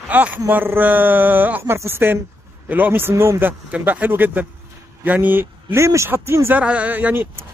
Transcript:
أحمر فستان اللي هو قميص النوم ده كان بقى حلو جدا. يعني ليه مش حاطين زرع يعني؟